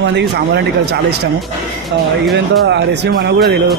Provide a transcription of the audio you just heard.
మందికి సాంబార్ అంటే ఇక్కడ చాలా ఇష్టము. ఈవెన్తో ఆ రెసిపీ మనకు కూడా తెలియదు.